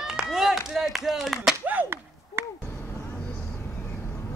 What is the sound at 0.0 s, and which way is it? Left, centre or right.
Clapping, centre.